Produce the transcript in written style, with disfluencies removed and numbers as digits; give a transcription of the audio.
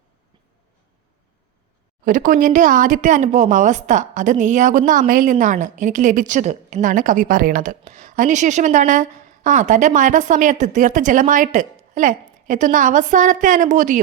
ഒരു കുഞ്ഞിന്റെ ആദ്യത്തെ അനുഭവം, അവസ്ഥ, അത് നീയാകുന്ന അമ്മയിൽ നിന്നാണ് എനിക്ക് ലഭിച്ചത് എന്നാണ് കവി പറയണത്. അതിനുശേഷം എന്താണ്? തന്റെ മരണസമയത്ത് തീർത്ഥജലമായിട്ട് അല്ലേ എത്തുന്ന അവസാനത്തെ അനുഭൂതിയും.